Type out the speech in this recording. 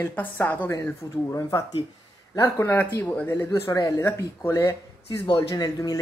Nel passato che nel futuro. Infatti l'arco narrativo delle due sorelle da piccole si svolge nel